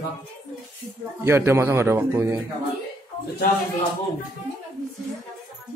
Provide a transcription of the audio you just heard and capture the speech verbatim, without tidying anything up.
Ya ada, masa nggak ada waktunya. Sejam rampung.